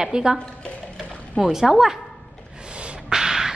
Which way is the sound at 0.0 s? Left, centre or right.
Centre.